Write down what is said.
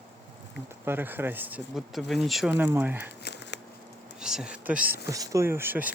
От перехрестя, будто би нічого немає. Все, хтось постояв, щось.